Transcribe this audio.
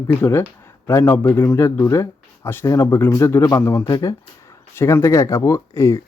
ভিতরে, প্রায় 90 কিলোমিটার দূরে, 80 থেকে 90 কিলোমিটার দূরে বান্দরবান থেকে। সেখান থেকে এক আপু এই